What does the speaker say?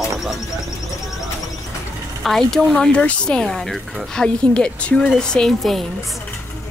All of them. I don't understand how you can get two of the same things.